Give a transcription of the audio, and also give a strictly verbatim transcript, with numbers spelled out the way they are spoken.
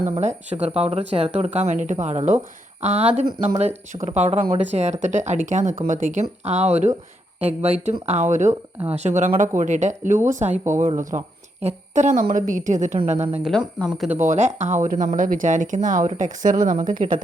നമ്മൾ sugar powder ചേർത്ത് കൊടുക്കാൻ വേണ്ടിയിട്ട് പാടുള്ളൂ. ആദ്യം നമ്മൾ ഷുഗർ പൗഡർ അങ്ങോട്ട് ചേർത്തിട്ട് അടിക്കാൻ നിൽക്കുമ്പോഴത്തേക്കും ആ ഒരു എഗ് വൈറ്റും ആ ഒരു ഷുഗറും കൂടെ കൂടിയിട്ട് ലൂസായി പോവുള്ളൂ കേട്ടോ. എത്ര നമ്മൾ ബീറ്റ് ചെയ്തിട്ടുണ്ടെന്നുണ്ടെങ്കിലും നമുക്കിതുപോലെ ആ ഒരു നമ്മൾ വിചാരിക്കുന്ന ആ ഒരു ടെക്സ്ചറിൽ നമുക്ക് കിട്ടത്തില്ല.